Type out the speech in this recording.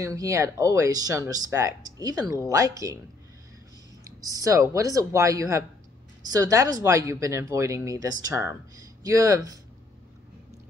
Whom he had always shown respect, even liking. So, what is it why you have... So that is why you've been avoiding me this term. You have